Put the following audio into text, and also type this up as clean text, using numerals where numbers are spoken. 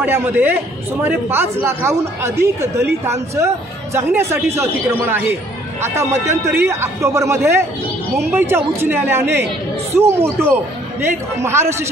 मराठवाड्यामध्ये सुमारे 5 लाखाहून अधिक दलितांचं जगण्यासाठीचं अतिक्रमण आहे. आता मध्यंतरी ऑक्टोबरमध्ये मुंबईच्या उच्च न्यायालयाने सुमोटो एक महाराष्ट्र.